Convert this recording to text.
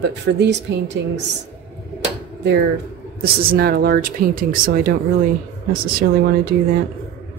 But for these paintings, this is not a large painting, so I don't really necessarily want to do that.